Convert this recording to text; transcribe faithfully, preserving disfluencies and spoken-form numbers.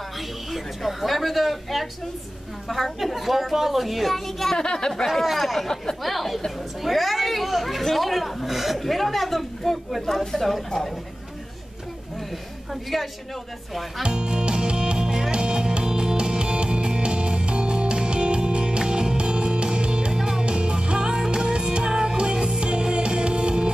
Remember the actions? My heart was dark with. We'll follow you. All right. Well, You ready? We don't have the book with us, so you guys should know this one. Okay, ready? Here we go. My heart was dark with sin.